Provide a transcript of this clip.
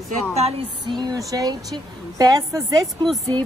Detalhezinho, gente. Peças exclusivas.